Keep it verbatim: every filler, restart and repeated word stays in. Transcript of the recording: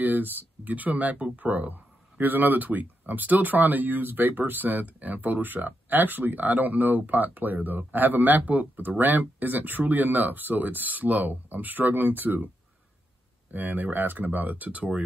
Is get you a MacBook Pro. Here's another tweet. I'm still trying to use VapourSynth and Photoshop. Actually, I don't know PotPlayer though. I have a MacBook, but the RAM isn't truly enough, so it's slow. I'm struggling too. And they were asking about a tutorial.